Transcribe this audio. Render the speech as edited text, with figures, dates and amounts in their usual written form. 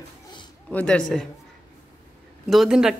उधर से 2 दिन रख।